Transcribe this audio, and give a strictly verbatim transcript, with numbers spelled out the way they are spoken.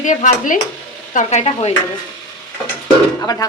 দিয়ে ভাজলেই তরকারিটা হয়ে যাবে। আবার ঢাকা।